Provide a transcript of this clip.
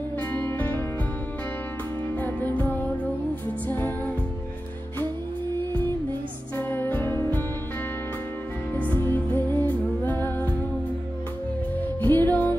I've been all over town. Hey, mister, is he been around? You don't.